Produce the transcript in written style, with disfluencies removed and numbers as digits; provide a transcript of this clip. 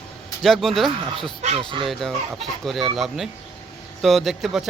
যাক বন্ধুরা, আফসোস, আসলে এটা আফসোস করে আর লাভ নেই। তো দেখতে পাচ্ছেন।